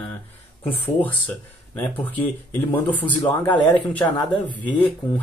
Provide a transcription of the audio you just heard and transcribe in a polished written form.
Com força, né? Porque ele mandou fuzilar uma galera que não tinha nada a ver com o